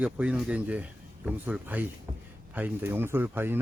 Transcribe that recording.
보이는 게 이제 용솔 바위입니다. 용솔 바위는.